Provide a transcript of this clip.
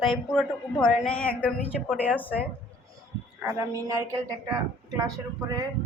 তাই পুরোটুকু ভরে নেই, একদম নিচে পড়ে আছে। আর আমি নারকেলটা একটা গ্লাসের উপরে।